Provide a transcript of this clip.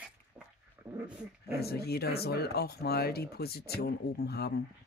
Also jeder soll auch mal die Position oben haben.